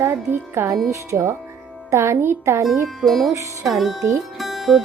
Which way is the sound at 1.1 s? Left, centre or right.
Right.